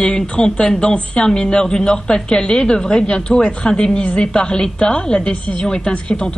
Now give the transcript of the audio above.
Une trentaine d'anciens mineurs du Nord-Pas-de-Calais devraient bientôt être indemnisés par l'État. La décision est inscrite en tout